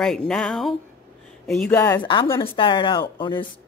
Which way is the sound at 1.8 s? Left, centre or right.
Centre.